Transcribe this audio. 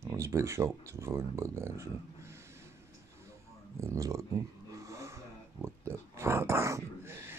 I was a bit shocked to find the bug actually. It was like, what the fuck?